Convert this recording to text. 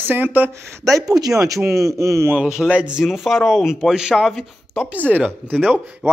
60, daí por diante um LEDzinho no farol, um pós-chave, topzera, entendeu? Eu